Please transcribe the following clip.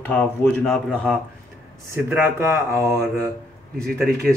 था वो जनाब रहा सिदरा का। और इसी तरीके।